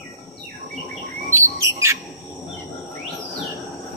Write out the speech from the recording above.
(no speech)